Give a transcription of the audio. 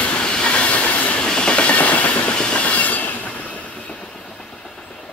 (no speech)